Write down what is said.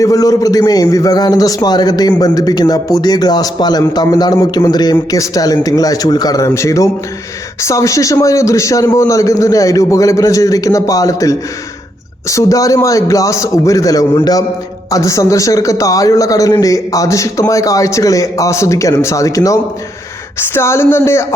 തിരുവള്ളൂർ പ്രതിമയെയും വിവേകാനന്ദ സ്മാരകത്തെയും ബന്ധിപ്പിക്കുന്ന പുതിയ ഗ്ലാസ് പാലം തമിഴ്നാട് മുഖ്യമന്ത്രി എം.കെ. സ്റ്റാലിൻ തിങ്കളാഴ്ച ഉദ്ഘാടനം ചെയ്തു. സവിശേഷമായ ദൃശ്യാനുഭവം നൽകുന്നതിനായി രൂപകൽപ്പന ചെയ്തിരിക്കുന്ന പാലത്തിൽ സുതാര്യമായ ഗ്ലാസ് ഉപരിതലവുമുണ്ട്. അത് സന്ദർശകർക്ക് താഴെയുള്ള കടലിന്റെ അതിശക്തമായ കാഴ്ചകളെ ആസ്വദിക്കാനും സാധിക്കുന്നു. സ്റ്റാലിൻ തന്റെ